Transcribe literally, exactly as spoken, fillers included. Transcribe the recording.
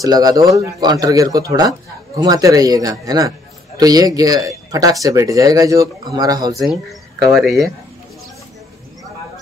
लगा दो और काउंटर गियर को थोड़ा घुमाते रहिएगा, है ना, तो ये फटाक से बैठ जाएगा जो हमारा हाउसिंग कवर है ये।